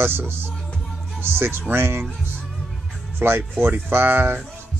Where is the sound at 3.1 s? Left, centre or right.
Right.